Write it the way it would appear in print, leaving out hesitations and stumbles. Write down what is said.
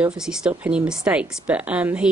Obviously stop any mistakes, but he